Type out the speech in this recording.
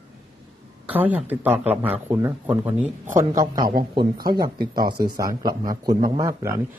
เขาอยากติดต่อกลับหาคุณนะคนคนนี้คนเก่าๆของคุณเขาอยากติดต่อสื่อสารกลับมาคุณมากๆเวลานี้